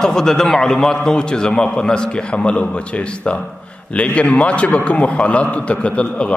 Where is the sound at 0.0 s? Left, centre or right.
Centre.